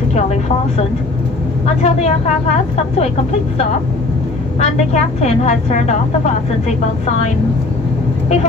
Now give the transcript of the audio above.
Securely fastened until the aircraft has come to a complete stop and the captain has turned off the fasten seatbelt sign. Before